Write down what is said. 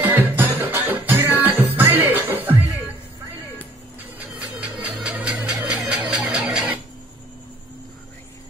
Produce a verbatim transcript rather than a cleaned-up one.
Viraj Smiley.